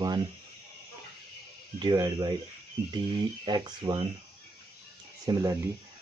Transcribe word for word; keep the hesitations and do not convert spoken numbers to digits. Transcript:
One divided by d x one. Similarly.